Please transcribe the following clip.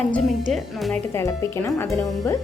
5 minute നന്നായിട്ട് തിളപ്പിക്കണം. അതിനു മുമ്പ്